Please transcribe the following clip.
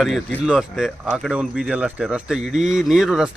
ಹರಿಯುತ್ತೆ. ಇಲ್ಲೂ ಅಷ್ಟೇ, ಆ ಕಡೆ ಒಂದು ಬೀದಿಯಲ್ಲ ಅಷ್ಟೇ, ರಸ್ತೆ ಇಡೀ ನೀರು ರಸ್ತೆ.